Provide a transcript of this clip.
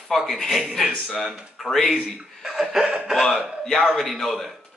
Fucking haters, son. Crazy. But y'all already know that.